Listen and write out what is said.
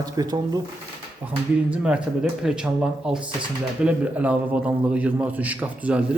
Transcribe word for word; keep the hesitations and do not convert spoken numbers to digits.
Betondur. Baxın, birinci mərtəbədə pilləkənlərin alt hissəsində belə bir əlavə avadanlığı yığmaq üçün şkaf düzəldilib.